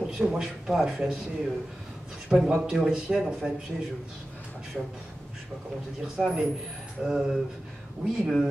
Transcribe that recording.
Tu sais, moi je suis pas, je suis assez, je suis pas une grande théoricienne en fait. Tu sais, je sais pas comment te dire ça, mais oui,